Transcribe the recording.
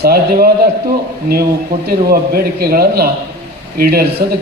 ಸಾಧ್ಯವಾದಷ್ಟು ನೀವು ಕೊಟ್ಟಿರುವ ಬೇಡಿಕೆಗಳನ್ನು ಈಡೇರಿಸೋದಕ್ಕೆ.